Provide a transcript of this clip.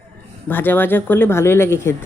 ভাজা ভাজা করলে ভালোই লাগে খেতে।